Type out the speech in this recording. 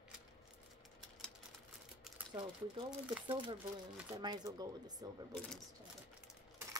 So if we go with the silver balloons, I might as well go with the silver balloons today.